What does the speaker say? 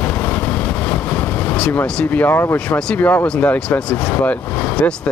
To my CBR, which my CBR wasn't that expensive, but this